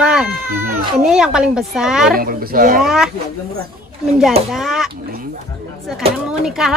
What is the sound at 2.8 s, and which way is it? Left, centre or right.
Speech, centre.